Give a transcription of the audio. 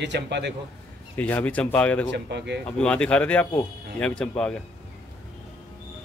ये चंपा देखो, यहाँ भी चंपा आ गया देखो। चंपा के अभी वहाँ दिखा रहे थे आपको, यहाँ भी चंपा आ गया।